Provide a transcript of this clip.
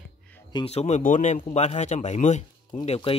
Hình số 14 em cũng bán 270, cũng đều cây.